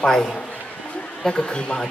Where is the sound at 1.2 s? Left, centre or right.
Left.